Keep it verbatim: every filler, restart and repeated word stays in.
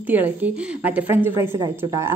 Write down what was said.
ഇളക്കി മറ്റേ French fries കഴിച്ചു കേട്ടോ.